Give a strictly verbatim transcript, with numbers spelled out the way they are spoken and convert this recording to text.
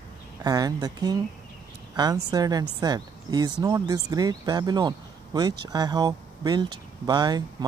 And the king answered and said, Is not this great Babylon, which I have built by